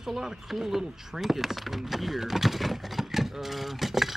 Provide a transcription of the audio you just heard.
There's a lot of cool little trinkets in here.